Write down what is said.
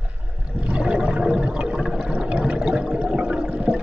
(no speech)